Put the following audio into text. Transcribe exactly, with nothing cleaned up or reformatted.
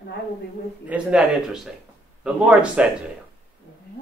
And I will be with you. Isn't that interesting? The Lord said to him.